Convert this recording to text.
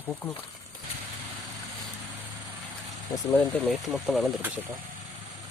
നോക്ക് നോക്ക്. എന്റെ മേത്ത് മൊത്തം വെള്ളം തെറിപ്പിച്ചേക്കാം.